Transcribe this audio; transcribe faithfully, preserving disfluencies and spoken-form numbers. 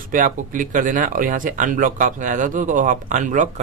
उस पर आपको क्लिक कर देना है और यहाँ से अनब्लॉक का ऑप्शन आया था तो, तो आप अनब्लॉक।